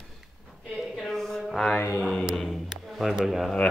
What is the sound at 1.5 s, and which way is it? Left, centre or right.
Mantra, centre.